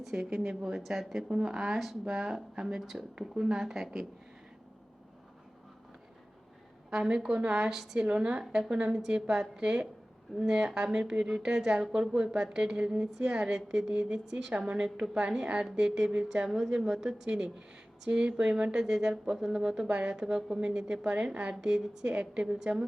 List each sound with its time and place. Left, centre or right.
0.1 s speech: centre
1.3 s speech: centre
6.9 s speech: centre
7.7 s speech: centre
7.9 s a woman's voice: right
16.5 s speech: centre
21.0 s a woman's voice: right